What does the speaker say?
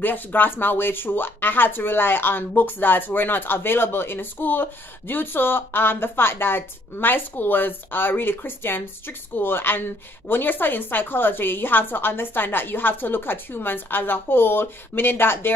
grasp my way through. I had to rely on books that were not available in the school due to the fact that my school was a really Christian, strict school. And when you're studying psychology, you have to understand that you have to look at humans as a whole, meaning that there